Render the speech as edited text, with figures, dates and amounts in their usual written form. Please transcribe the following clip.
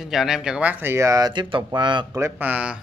Xin chào anh em, chào các bác. Thì tiếp tục clip.